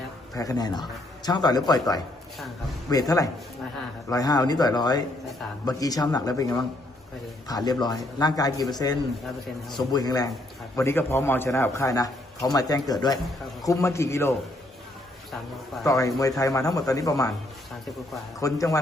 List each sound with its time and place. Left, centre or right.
0.3 s a man's voice: centre
2.9 s a man's voice: centre
15.8 s a man's voice: centre
18.3 s a man's voice: centre